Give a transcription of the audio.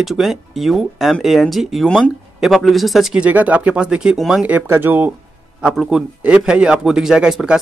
चुके हैं UMANG उमंग app. आप लोग जैसे सर्च कीजिएगा तो आपके पास देखिए उमंग ऐप का जो आप लोग को ऐप है ये आपको दिख जाएगा इस प्रकार।